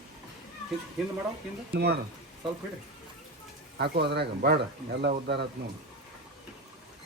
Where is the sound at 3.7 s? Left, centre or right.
Right.